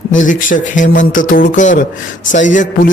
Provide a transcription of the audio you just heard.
निरीक्षक हेमंत तोडकर, सहाय्यक पोलीस.